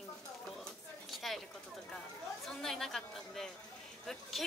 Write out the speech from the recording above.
こう鍛えることとかそんなになかったんで、結